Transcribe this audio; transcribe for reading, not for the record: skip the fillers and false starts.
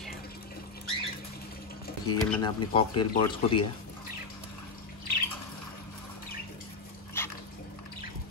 ये मैंने अपनी कॉकटेल बर्ड्स को दिया है।